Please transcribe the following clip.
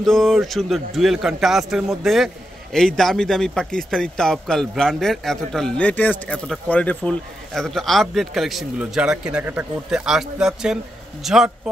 সুন্দর সুন্দর ডুয়েল কন্ট্রাস্টের মধ্যে এই দামি দামি পাকিস্তানি তাওয়াক্কাল ব্র্যান্ডের এতটা লেটেস্ট, এতটা কোয়ালিটিফুল, এতটা আপডেট কালেকশনগুলো যারা কেনাকাটা করতে আসতে যাচ্ছেন ঝটপট।